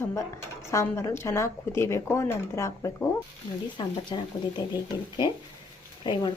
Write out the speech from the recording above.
ಸಾಂಬಾರು ಚೆನ್ನಾಗಿ ಕುದಿಬೇಕು, ನಂತರ ಹಾಕಬೇಕು. ನೋಡಿ, ಸಾಂಬಾರು ಚೆನ್ನಾಗಿ ಕುದೀತಾ ಇದೆ. ಈಗ ಇದಕ್ಕೆ ಫ್ರೈ.